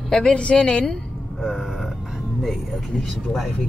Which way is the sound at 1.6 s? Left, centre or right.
Centre.